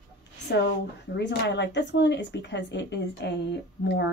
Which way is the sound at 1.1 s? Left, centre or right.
Left.